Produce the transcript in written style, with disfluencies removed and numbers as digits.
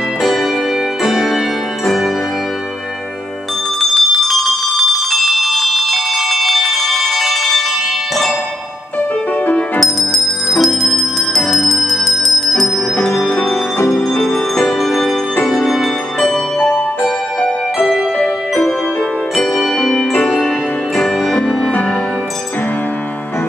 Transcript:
(no speech)